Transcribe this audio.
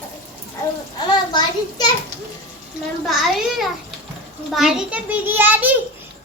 আমার বাড়িতে বিরিয়ানি।